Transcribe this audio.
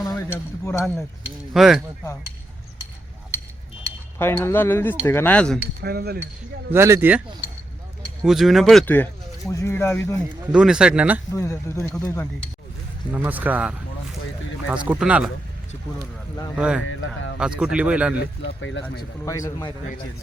पोरं हाल नाहीत. होय. फायनल झालेलं दिसतंय का नाही अजून? फायनल झाले. झाले ती. उजवीनं पळतोय. उजवी डावी दोन्ही. दोन्ही साईडनं ना? दोन्ही साईड, दोन्ही दोन्ही कांदी. नमस्कार, आज कुठून आला? होय, आज कुठली बैल आणली?